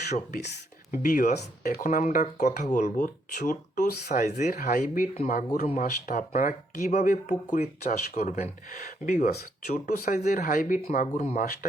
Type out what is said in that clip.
Piece. Viewers, এখন আমরা কথা বলবো ছোট্ট সাইজের হাইব্রিড মাগুর মাছটা আপনারা কিভাবে পুকুরে চাষ করবেন। ভিউয়ার্স, ছোট সাইজের হাইব্রিড মাগুর মাছটা।